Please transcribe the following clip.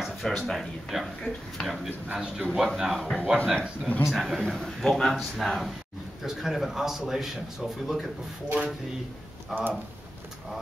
The first idea. Yeah. Good. Yeah, the answer to what now or what next. Exactly. What matters now? There's kind of an oscillation. So if we look at before the